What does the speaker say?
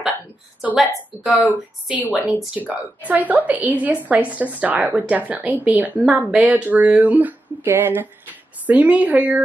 Button. So let's go see what needs to go. So I thought the easiest place to start would definitely be my bedroom. You can see me here.